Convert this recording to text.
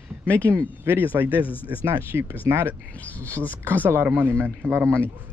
Making videos like this is not cheap. It's not, it costs a lot of money, man. A lot of money.